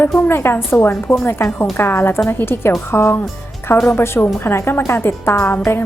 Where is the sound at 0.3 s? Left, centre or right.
Left.